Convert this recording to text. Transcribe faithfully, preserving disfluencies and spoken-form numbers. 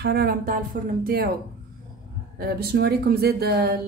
الحرارة نتاع الفرن نتاعو. باش نوريكم زاد.